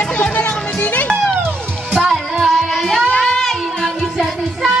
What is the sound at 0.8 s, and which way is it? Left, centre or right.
Music, left.